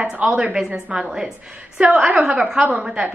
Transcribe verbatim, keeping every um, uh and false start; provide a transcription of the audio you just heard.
That's all their business model is. So I don't have a problem with that.